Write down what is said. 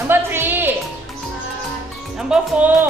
Number three, number four.